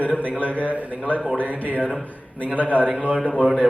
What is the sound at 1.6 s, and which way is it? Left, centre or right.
A man's voice, left.